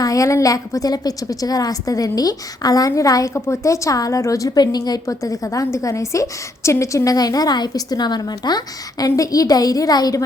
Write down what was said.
రాయాలని లేకపోతే ఇలా పిచ్చ పిచ్చగా రాస్తుందండి. అలా అని రాయకపోతే చాలా రోజులు పెండింగ్ అయిపోతుంది కదా, అందుకనేసి చిన్న చిన్నగా అయినా రాయిపిస్తున్నాం అనమాట. అండ్ ఈ డైరీ రాయడం.